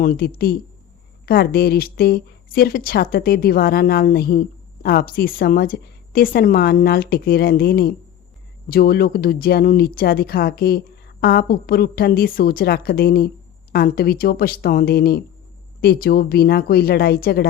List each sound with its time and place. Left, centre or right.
0.0 s speech: left